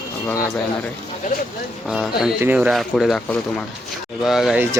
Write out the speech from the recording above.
हा बघा, बॅनर आहे. कंटिन्यू राहा, पुढे दाखवतो तुम्हाला. हे बघा गाईज.